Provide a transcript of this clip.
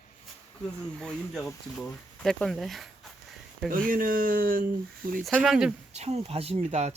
그것은 뭐 임자가 없지 뭐. 내 건데. 여기는 우리 설명 좀. 창밭입니다.